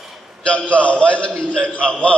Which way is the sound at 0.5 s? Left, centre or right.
Left.